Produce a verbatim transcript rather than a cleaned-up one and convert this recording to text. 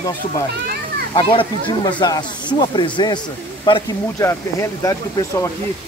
Nosso bairro. Agora pedimos a sua presença para que mude a realidade do pessoal aqui.